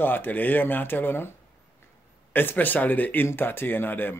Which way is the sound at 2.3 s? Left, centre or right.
Left.